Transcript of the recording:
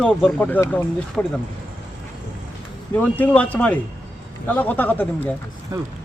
ಬರ್ಕೊಟ್ಟಿರೋದನ್ನ ಒಂದು ಲಿಸ್ಟ್ ಕೊಡಿ ನಮಗೆ. ನೀವು ಒಂದು ತಿಂಗಳು ವಾಚ್ ಮಾಡಿ, ಎಲ್ಲ ಗೊತ್ತಾಗುತ್ತೆ ನಿಮಗೆ.